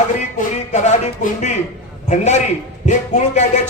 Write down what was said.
आगरी, कोळी, कराडी, कुणबी, भंडारी हे कुळ कायद्याचे.